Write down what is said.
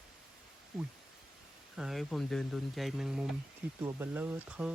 อุ้ย หายผมเดินโดนใยแมงมุมที่ตัวเบ้อเร่อเทอ